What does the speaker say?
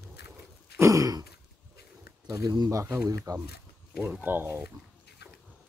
Sabi ng baka, welcome. Welcome.